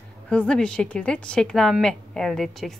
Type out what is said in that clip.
Hızlı bir şekilde çiçeklenme elde edeceksiniz.